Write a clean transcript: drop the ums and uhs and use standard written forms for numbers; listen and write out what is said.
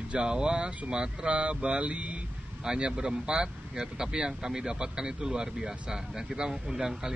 Jawa, Sumatera, Bali, hanya berempat ya, tetapi yang kami dapatkan itu luar biasa. Dan kita mengundang kalian.